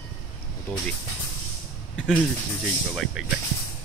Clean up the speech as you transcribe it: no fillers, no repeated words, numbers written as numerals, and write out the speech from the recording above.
Ô tô gì? Bye bye bye.